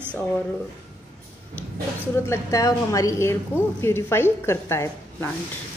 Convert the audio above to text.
और खूबसूरत लगता है और हमारी एयर को प्यूरिफाई करता है प्लांट।